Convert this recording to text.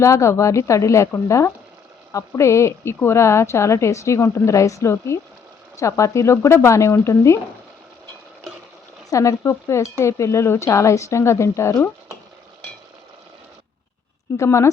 లాగా అవ్వాలి, తడి లేకుండా. అప్పుడే ఈ కూర చాలా టేస్టీగా ఉంటుంది. రైస్లోకి, చపాతీలోకి కూడా బాగానే ఉంటుంది. శనగపప్పు వేస్తే పిల్లలు చాలా ఇష్టంగా తింటారు. ఇంకా మనం